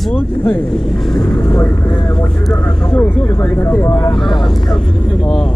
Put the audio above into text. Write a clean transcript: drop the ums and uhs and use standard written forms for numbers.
もうちょい。勝負下げたって。ああ。